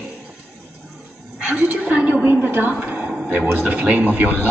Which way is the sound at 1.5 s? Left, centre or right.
Right.